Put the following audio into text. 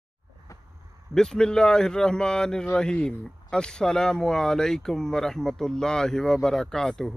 بسم اللہ الرحمن الرحیم۔ السلام علیکم ورحمۃ اللہ وبرکاتہ۔